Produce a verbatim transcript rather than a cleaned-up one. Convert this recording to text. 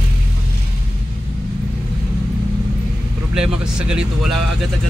Problema kasi sa ganito, wala agad-agad.